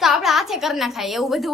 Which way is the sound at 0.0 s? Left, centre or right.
Centre.